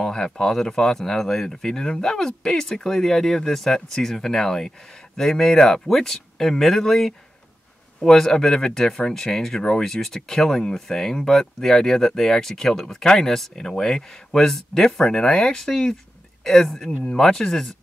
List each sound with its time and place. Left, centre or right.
0.0 s speech: centre